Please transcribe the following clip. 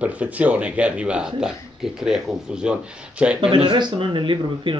Perfezione che è arrivata, che crea confusione. Cioè, No, per il resto noi nel libro, Peppino,